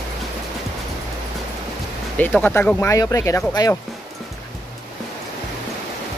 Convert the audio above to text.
Di ito katagog maayo pre, kay dako kayo.